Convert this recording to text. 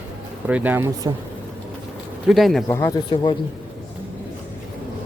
Пройдемося. Людей небагато сьогодні.